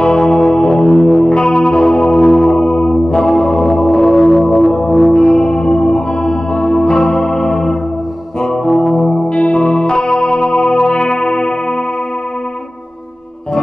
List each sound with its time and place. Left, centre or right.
0.0 s music: centre
0.8 s music: centre
8.9 s music: left